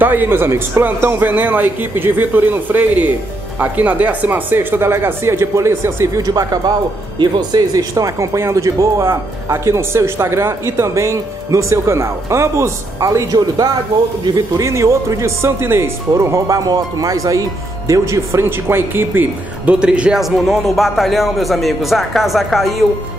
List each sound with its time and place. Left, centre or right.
0.0 s speech: right
6.2 s speech: right
14.6 s speech: right
16.1 s speech: right
19.7 s a man's voice: centre